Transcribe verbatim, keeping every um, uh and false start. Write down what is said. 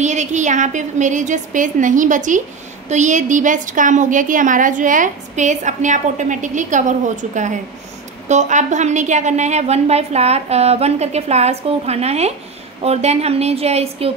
ये देखिए यहाँ पे मेरी जो स्पेस नहीं बची, तो ये the best काम हो गया कि हमारा जो है स्पेस अपने आप ऑटोमेटिकली कवर हो चुका है। तो अब हमने क्या करना है, one by flower one करके फ्लावर्स को उठाना है और then हमने जो है इसके ऊपर।